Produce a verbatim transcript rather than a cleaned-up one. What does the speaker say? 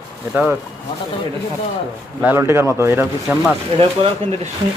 এটাও লাইলন টিকার মতো, এটাও কি সেম মাছ? এটা করার কিন্তু।